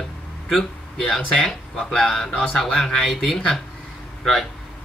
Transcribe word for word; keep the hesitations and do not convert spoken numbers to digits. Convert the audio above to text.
trước giờ ăn sáng hoặc là đo sau bữa ăn hai tiếng ha. Rồi.